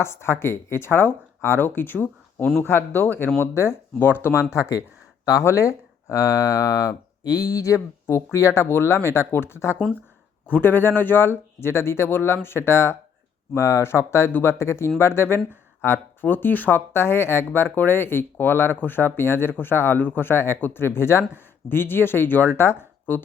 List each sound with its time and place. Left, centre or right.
0.0 s speech: left
4.5 s speech: left
8.0 s speech: left
10.5 s speech: left